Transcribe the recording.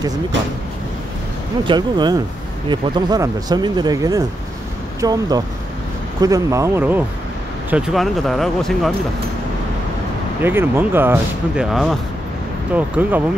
않겠습니까? 그럼 결국은 이 보통 사람들, 서민들에게는 좀 더 굳은 마음으로 저축하는 거다라고 생각합니다. 여기는 뭔가 싶은데 아마 또 그건가 봅니다.